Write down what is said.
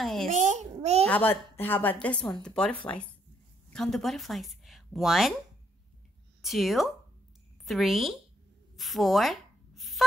How about this one? The butterflies. Count the butterflies. 1, 2, 3, 4,